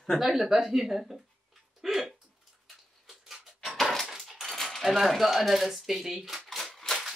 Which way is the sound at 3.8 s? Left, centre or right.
Centre.